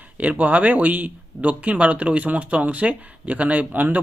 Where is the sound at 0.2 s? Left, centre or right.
Right.